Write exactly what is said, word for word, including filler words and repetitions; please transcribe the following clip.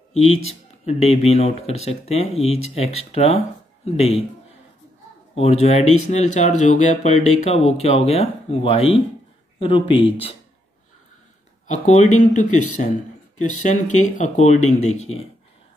Each day भी note कर सकते हैं, each extra day. और जो एडिशनल चार्ज हो गया पर डे का वो क्या हो गया, Y rupees. According to question, question के अकॉर्डिंग देखिए।